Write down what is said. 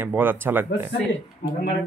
बहुत अच्छा लगता है।